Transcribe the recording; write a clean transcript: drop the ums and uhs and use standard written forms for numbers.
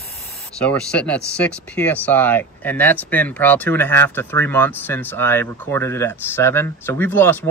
So we're sitting at 6 PSI, and that's been probably 2.5 to 3 months since I recorded it at 7. So we've lost